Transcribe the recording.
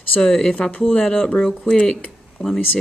So if I pull that up real quick, let me see.